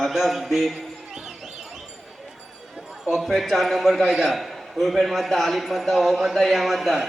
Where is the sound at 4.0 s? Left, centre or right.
Right.